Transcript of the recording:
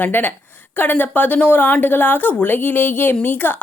கண்டன. கடந்த 11 ஆண்டுகளாக உலகிலேயே மிக